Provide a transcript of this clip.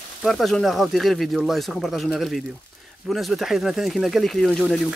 بارطاجونا خاوتي غير فيديو، الله يسركم، بارطاجونا غير فيديو. بالمناسبة تحياتنا ثاني كنا قال les clients جونا اليوم.